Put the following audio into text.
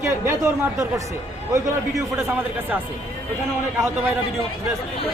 বেধড় মারধর করছে, ওইগুলোর ভিডিও ফুটেজ আমাদের কাছে আছে। ওখানে অনেক আহত ভাইরা ভিডিও ফুটেজ।